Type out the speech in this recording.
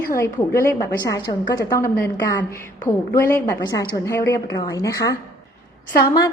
เคยผูกด้วยเลขบัตรประชาชนก็จะต้องดำเนินการผูกด้วยเลขบัตรประชาชนให้เรียบร้อยนะคะ สามารถ